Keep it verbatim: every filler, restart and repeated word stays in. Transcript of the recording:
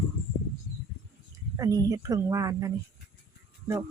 อันนี้เห็ดผึ้งหวานนะนี่ ดอก